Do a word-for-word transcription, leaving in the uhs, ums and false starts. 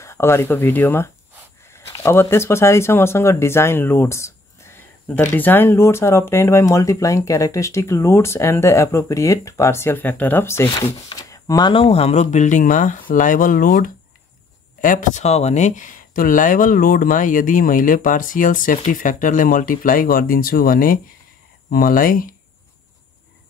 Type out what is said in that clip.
अगाडिको भिडियोमा। अब त्यस पछाडि छ मसँग design loads. The design loads are obtained by multiplying characteristic loads and the appropriate partial factor of safety. मानौ हाम्रो बिल्डिङमा liable load F छ भने त्यो लाइबल लोडमा यदि मैले पार्सियल सेफ्टी फ्याक्टरले मल्टिप्लाई गरिदिन्छु भने मलाई।